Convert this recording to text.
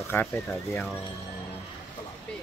Qab peb tas vias.